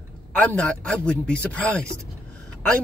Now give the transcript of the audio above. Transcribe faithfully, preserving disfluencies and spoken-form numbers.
I'm not, I wouldn't be surprised. I'm